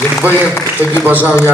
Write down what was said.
Якби тобі бажав я.